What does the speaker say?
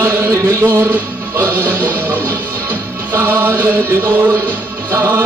De dor, fără compromis, țară de dor, țară.